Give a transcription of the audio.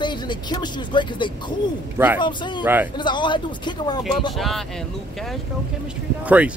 And the chemistry is great because they cool. Right. You know what I'm saying? Right. And it's like all I had to do was kick around, brother. Sean and Luke Castro chemistry though. Crazy.